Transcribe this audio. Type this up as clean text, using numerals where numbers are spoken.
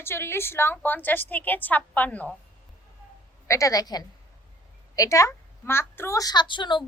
40, long 50 থেকে 56। এটা দেখেন, এটা মাত্র 790।